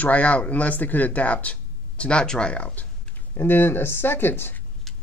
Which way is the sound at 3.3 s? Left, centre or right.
Left.